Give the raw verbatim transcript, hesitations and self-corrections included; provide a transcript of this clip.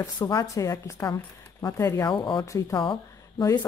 Wsuwacie jakiś tam materiał, o, czyli to, no jest.